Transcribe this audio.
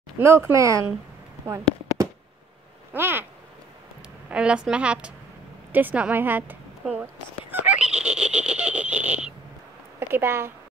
Milkman. One. Yeah. I lost my hat. This not my hat. What? Okay, bye.